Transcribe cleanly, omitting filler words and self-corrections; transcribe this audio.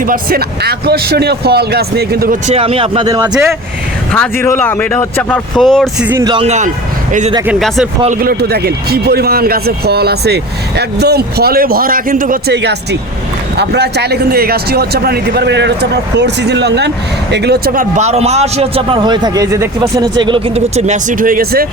পারছেন আকর্ষণীয় ফল গাছ নিয়ে কিন্তু হচ্ছে আমি আপনাদের মাঝে হাজির হলাম। এটা হচ্ছে আপনার 4 সিজন লঙ্গান। এই যে দেখেন গাছের ফলগুলো একটু দেখেন কি পরিমাণ গাছে ফল আছে, একদম ফলে ভরা কিন্তু হচ্ছে এই গাছটি। আপনারা চাইলে কিন্তু এই গাছটি হচ্ছে আপনারা নিতে পারবেন। এটা হচ্ছে আপনার 4 সিজন লঙ্গান। এগুলো হচ্ছে আপনার 12 মাসে হচ্ছে আপনার হয়ে থাকে। এই যে দেখতে পাচ্ছেন হচ্ছে এগুলো কিন্তু হচ্ছে ম্যাচিউর হয়ে গেছে।